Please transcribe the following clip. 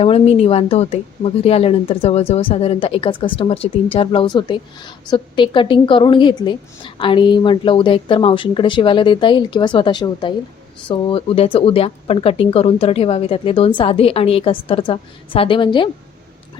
त्यामुळे मी निवांत होते. मग घरी आल्यानंतर जवळजवळ साधारणतः एकाच कस्टमरचे 3-4 ब्लाऊज होते. सो ते कटिंग करून घेतले आणि म्हटलं उद्या एकतर मावशींकडे शिवायला देता येईल किंवा स्वतः शिवता येईल. सो उद्याचं उद्या, पण कटिंग करून तर ठेवावे. त्यातले 2 साधे आणि एक अस्तरचा. साधे म्हणजे